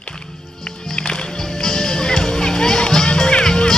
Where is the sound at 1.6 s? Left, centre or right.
Centre.